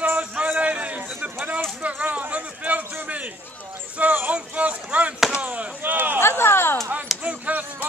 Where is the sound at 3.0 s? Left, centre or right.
Right.